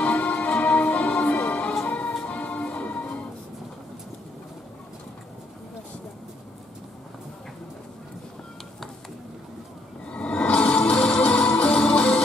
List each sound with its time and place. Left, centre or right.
0.0 s music: left
10.0 s music: left